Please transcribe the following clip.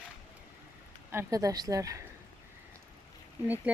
Arkadaşlar, inekler.